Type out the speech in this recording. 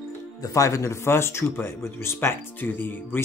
The 501st Trooper, with respect to the